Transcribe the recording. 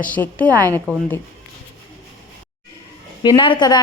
శక్తి ఆయనకు ఉంది. విన్నారు కదా.